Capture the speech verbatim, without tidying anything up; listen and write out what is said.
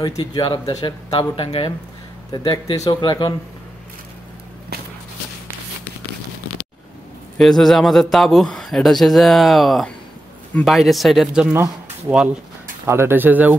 ঐতিহ্য আরব দেশের তাঁবু টাঙ্গাইম। তো দেখতে চোখ রাখুন। এই হচ্ছে যে আমাদের তাঁবু, এটা হচ্ছে যে বাইরের সাইডের জন্য ওয়াল, আর এটা হচ্ছে যে।